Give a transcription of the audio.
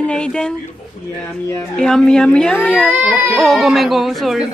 Aiden? Yum, yum, yum, yum, yum. Oh, ごめんごめん、sorry.